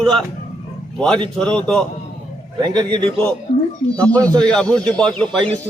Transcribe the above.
కూడా వారి చొరవతో వెంకటగిరి డిపో తప్పనిసరిగా అభివృద్ధి బాటలో పయనిస్తుంది.